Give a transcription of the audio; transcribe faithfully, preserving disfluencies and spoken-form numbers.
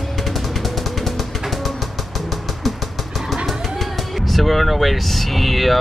So we're on our way to see uh,